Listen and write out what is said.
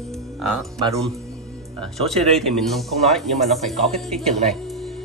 Đó, Barun. Số series thì mình không nói, nhưng mà nó phải có cái chữ này.